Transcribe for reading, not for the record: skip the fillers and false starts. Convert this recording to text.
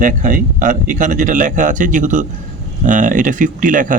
দেখাই। আর এখানে যেটা লেখা আছে, যেহেতু এটা 50 লেখা।